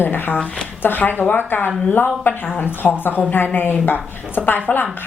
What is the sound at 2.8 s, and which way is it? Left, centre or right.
Speech, centre.